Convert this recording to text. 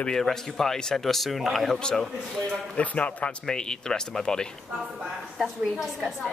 There'll be a rescue party sent to us soon, I hope so. If not, Prance may eat the rest of my body. That's really disgusting.